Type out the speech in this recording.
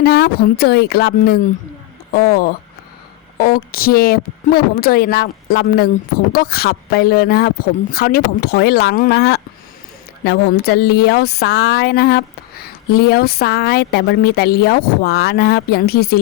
นะผมเจออีกลำหนึ่งโอ้ โอเค เมื่อผมเจออีกลำหนึ่งผมก็ขับไปเลยนะครับผมคราวนี้ผมถอยหลังนะฮะ เดี๋ยวผมจะเลี้ยวซ้ายนะครับ เลี้ยวซ้ายแต่มันมีแต่เลี้ยวขวานะครับ อย่างที่สี